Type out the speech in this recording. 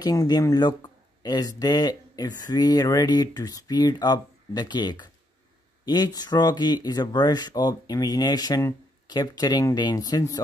Making them look as they if we ready to speed up the cake. Each stroke is a brush of imagination capturing the essence.